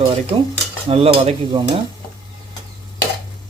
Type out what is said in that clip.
வரைக்கும் நல்லா வதக்கிக்கோங்க.